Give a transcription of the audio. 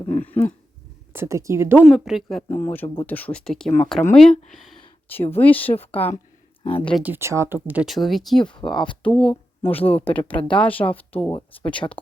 Ну, це такий відомий приклад, ну, може бути щось таке макраме чи вишивка для дівчаток, для чоловіків авто, можливо, перепродажа авто. Спочатку.